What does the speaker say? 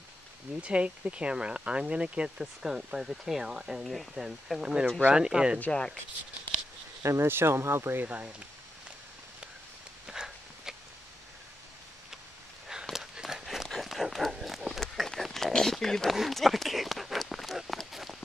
You take the camera. I'm going to get the skunk by the tail, and then I'm going to run in. Papa Jack. I'm going to show him how brave I am. Okay.